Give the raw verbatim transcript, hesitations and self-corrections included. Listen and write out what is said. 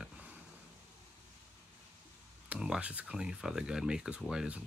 And wash us clean, Father God. Make us white as